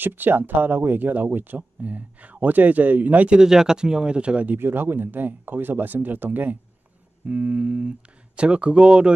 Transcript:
쉽지 않다라고 얘기가 나오고 있죠. 예. 어제 이제 유나이티드 제약 같은 경우에도 제가 리뷰를 하고 있는데 거기서 말씀드렸던 게 제가 그거를